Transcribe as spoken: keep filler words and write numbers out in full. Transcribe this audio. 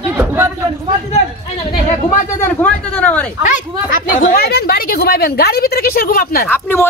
ঘুমাতে দেন, ঘুমাতে দেন, ঘুমাইতে দেন, ঘুমাইতে দেন আমারে। আপনি ঘুমাইবেন, বাড়ি গিয়ে ঘুমাইবেন, গাড়ির ভিতরে কিসের ঘুম আপনার? আপনি।